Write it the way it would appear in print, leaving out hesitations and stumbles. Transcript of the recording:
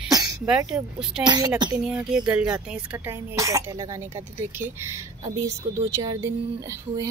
But उस time ये लगते नहीं है कि ये गल जाते हैं। इसका टाइम यही रहता है लगाने का। तो देखिए अभी इसको 2-4 दिन हुए हैं।